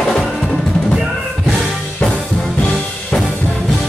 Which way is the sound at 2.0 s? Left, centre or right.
Centre.